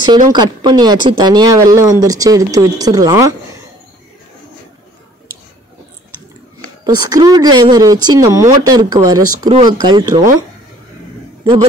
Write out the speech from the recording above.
சைடும் கட் பண்ணியாச்சு, தனியாக வெளில வந்துருச்சு, எடுத்து வச்சிடலாம். இப்போ ஸ்க்ரூ டிரைவர் வச்சு இந்த மோட்டருக்கு வர ஸ்க்ரூவை கழட்டுறோம். இதை.